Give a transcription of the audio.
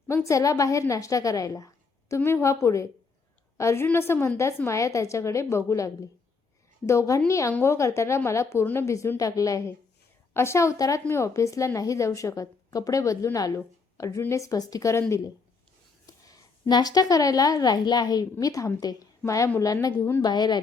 मग चला बाहेर नाश्ता करायला. तुम्ही व्हा पुढे. अर्जुन असं म्हणताच माया त्याच्याकडे बघू लागली. दोघांनी आंघोळ करताना मला पूर्ण भिजून टाकलं आहे. अशा अवतारात मी ऑफिसला नाही जाऊ शकत. कपडे बदलून आलो, अर्जुनने स्पष्टीकरण दिले. नाश्ता करायला राहिला आहे, मी थांबते. माया मुलांना घेऊन बाहेर आली.